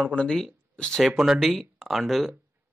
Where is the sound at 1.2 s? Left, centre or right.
Centre.